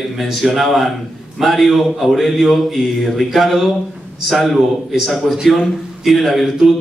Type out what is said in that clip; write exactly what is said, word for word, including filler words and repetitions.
Mencionaban Mario, Aurelio y Ricardo, salvo esa cuestión, tiene la virtud.